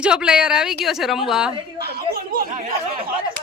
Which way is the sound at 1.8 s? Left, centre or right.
Right.